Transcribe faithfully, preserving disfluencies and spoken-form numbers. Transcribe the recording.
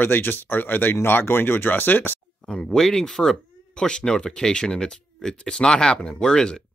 Are they just, are, are they not going to address it? I'm waiting for a push notification and it's, it, it's not happening. Where is it?